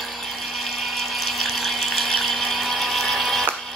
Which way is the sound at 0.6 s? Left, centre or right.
Centre.